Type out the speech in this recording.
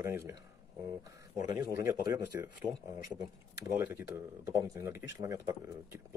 Организме. У организма уже нет потребности в том, чтобы добавлять какие-то дополнительные энергетические моменты, так,